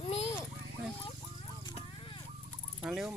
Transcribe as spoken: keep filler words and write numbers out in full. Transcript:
นี่ มาเร็ว.